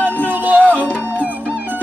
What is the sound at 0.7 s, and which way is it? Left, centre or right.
Music, left.